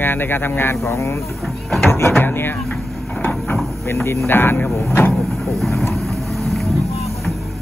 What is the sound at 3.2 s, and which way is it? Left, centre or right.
Vehicle, left.